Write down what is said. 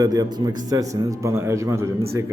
De yaptırmak isterseniz bana Ercüment Hocam Instagram